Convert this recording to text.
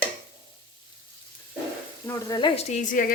ನೋಡಿದ್ರಲ್ಲ ಎಷ್ಟು ಈಸಿಯಾಗಿ.